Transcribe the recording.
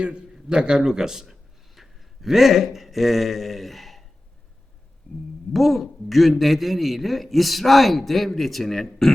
Bir lagalugası. Ve bu gün nedeniyle İsrail devletinin